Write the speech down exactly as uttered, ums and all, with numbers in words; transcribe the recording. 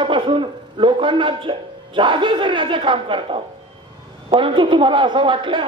पासून लोकांना जागे करण्याचे काम करता. परंतु तुम्हाला असं वाटलं.